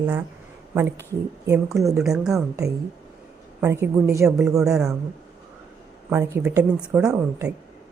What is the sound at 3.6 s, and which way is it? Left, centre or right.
A woman's voice, centre.